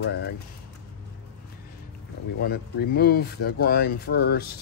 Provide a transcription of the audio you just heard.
Rag. We want to remove the grime first.